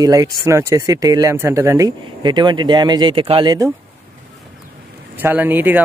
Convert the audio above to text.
ఈ లైట్స్ వచ్చేసి tile lamps అంటారండి. ఎటువంటి డ్యామేజ్ అయితే కాలేదు, చాలా నీట్గా.